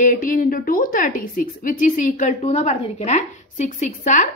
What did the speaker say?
18 into 2 36, which is equal to എന്നാ പറഞ്ഞിരിക്കണേ. 6 6 are.